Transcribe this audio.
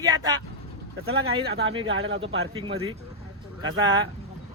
आता. तर चला काही, आता आम्ही गाड्या लावतो पार्किंग मध्ये. कसा.